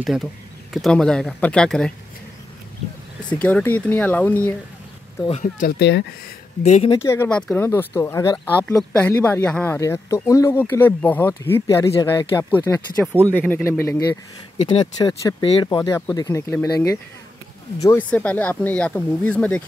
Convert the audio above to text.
हैं तो कितना मज़ा आएगा। पर क्या करें, सिक्योरिटी इतनी अलाउ नहीं है, तो चलते हैं। देखने की अगर बात करूँ ना दोस्तों, अगर आप लोग पहली बार यहाँ आ रहे हैं तो उन लोगों के लिए बहुत ही प्यारी जगह है कि आपको इतने अच्छे अच्छे फूल देखने के लिए मिलेंगे, इतने अच्छे अच्छे पेड़ पौधे आपको देखने के लिए मिलेंगे, जो इससे पहले आपने या तो मूवीज़ में देखे।